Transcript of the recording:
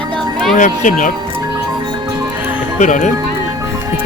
Trochę jak ziemniak. Jak pyra, nie?